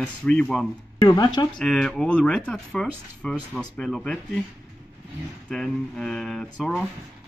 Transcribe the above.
3-1. Your matchups? All red at first. First was Bello Betty, then Zoro.